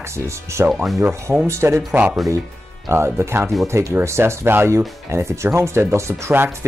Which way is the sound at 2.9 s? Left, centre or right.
Right.